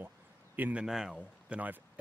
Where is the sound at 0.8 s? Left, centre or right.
Centre.